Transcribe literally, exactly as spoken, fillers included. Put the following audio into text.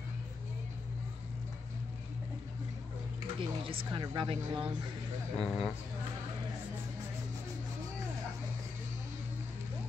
Again, you're just kind of rubbing along. Mm-hmm.